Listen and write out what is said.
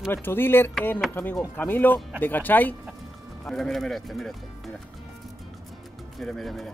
Nuestro dealer es nuestro amigo Camilo de Cachay. Mira, mira, mira este, mira este, mira. Mira, mira, mira.